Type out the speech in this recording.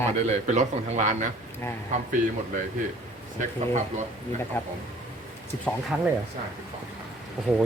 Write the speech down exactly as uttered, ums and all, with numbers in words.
มาได้เลย เป็นรถของทางร้านนะ อ่า ทำฟรีหมดเลยพี่ เช็คสภาพรถ นี่นะครับ ผม สิบสอง ครั้งเลยเหรอ ใช่สิบสองครั้ง โอ้โห